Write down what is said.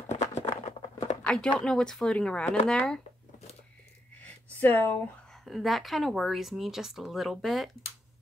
I don't know what's floating around in there. So that kind of worries me just a little bit.